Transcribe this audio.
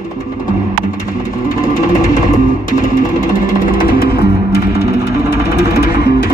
(no speech)